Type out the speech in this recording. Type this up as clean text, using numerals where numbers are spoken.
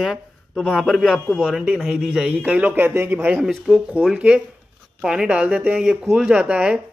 हैं तो वहाँ पर भी आपको वारंटी नहीं दी जाएगी। कई लोग कहते हैं कि भाई हम इसको खोल के पानी डाल देते हैं, ये खुल जाता है।